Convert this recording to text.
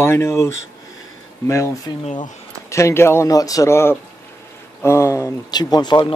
Albinos, male and female. 10-gallon nut set up. 2.5.